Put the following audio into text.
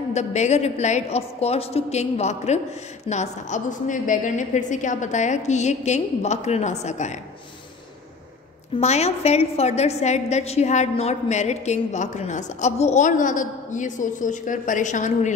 The beggar replied, of course to King Vakranasa. अब उसने beggar ने फिर से क्या बताया कि ये किंग वाक्रनासा का है। Maya felt further sad that she had not married King Vakranasa. अब वो और ज़्यादा ये सोच सोच कर परेशान होने।